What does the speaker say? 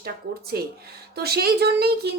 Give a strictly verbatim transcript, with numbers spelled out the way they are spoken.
করছে। তো সেই জন্যেই কিন্তু।